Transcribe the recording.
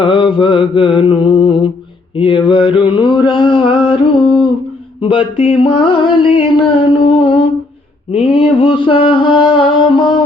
కావగను ఎవరును రారు బతిమాలినను నీవు సహామౌ.